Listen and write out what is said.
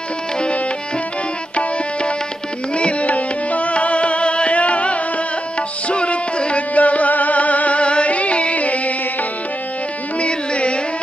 मिल माया सुरत गवाई, मिल।